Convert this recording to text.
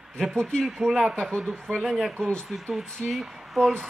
Że po kilku latach od uchwalenia konstytucji w Polsce.